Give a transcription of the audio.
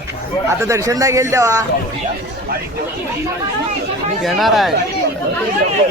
आता दर्शनला गेल तेव्हा. मी घेणार आहे.